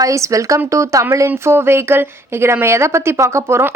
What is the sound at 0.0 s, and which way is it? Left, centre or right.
Speech, right.